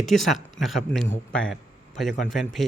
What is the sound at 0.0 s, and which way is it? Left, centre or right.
Speech, centre.